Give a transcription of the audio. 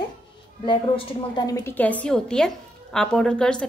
Black roasted मुल्तानी मिट्टी कैसी होती है, आप ऑर्डर कर सकते।